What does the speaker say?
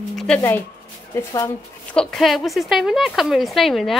Don't they? This one. It's got Kirby. What's his name in there? I can't remember his name in there.